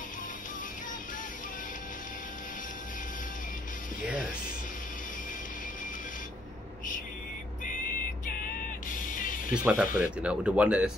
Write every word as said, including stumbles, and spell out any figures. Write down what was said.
Yes. He's my favorite, you know, the one that is.